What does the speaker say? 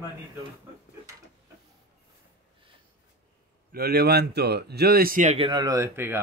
Lo levantó. Yo decía que no lo despegaba.